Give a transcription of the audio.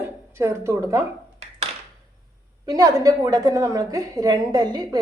ചേർത്ത് കൊടുക്കാം. പിന്നെ അതിന്റെ കൂടെ തന്നെ നമ്മൾക്ക് 2 അല്ലി.